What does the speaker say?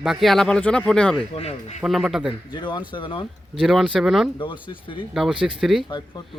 বাকি আলাপ আলোচনা ফোনে হবে। ফোনে হবে। ফোন নাম্বারটা দেন। 0171 0171 663 663 542।